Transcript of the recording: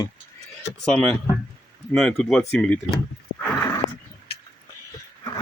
Саме навіть тут 27 літрів.